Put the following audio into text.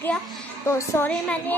गया, तो सॉरी मैंने।